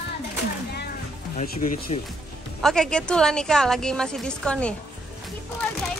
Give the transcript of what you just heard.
I should go get two. Oke, get two lah Nika, lagi masih diskon nih. People are getting